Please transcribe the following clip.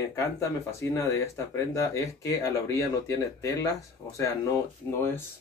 Me encanta, me fascina de esta prenda es que a la orilla no tiene telas, o sea, no es.